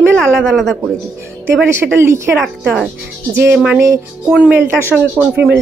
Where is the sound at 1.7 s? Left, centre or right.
Right.